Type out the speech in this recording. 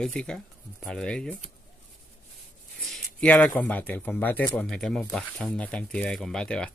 Un par de ellos. Y ahora el combate. El combate, pues metemos bastante, una cantidad de combate.